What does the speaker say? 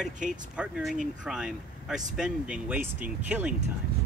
Predicates partnering in crime are spending, wasting, killing time.